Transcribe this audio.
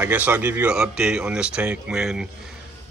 I guess I'll give you an update on this tank when